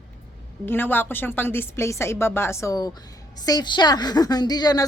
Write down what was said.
Ginawa ko siyang pang-display sa ibaba. So, safe siya. Hindi siya.